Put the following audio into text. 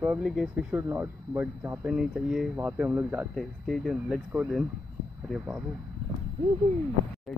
Probably guess we should not, but जहाँ पे नहीं चाहिए वहाँ पे हम लोग जाते हैं। Stay tuned, let's go then. अरे बाबू।